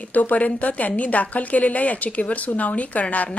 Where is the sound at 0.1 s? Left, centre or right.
Left.